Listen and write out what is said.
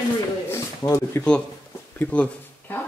Really. Well, people have.